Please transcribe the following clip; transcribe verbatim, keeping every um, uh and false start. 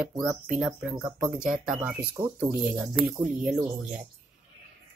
पूरा पीला रंग का पक जाए तब आप इसको तोड़िएगा, बिल्कुल येलो हो जाए।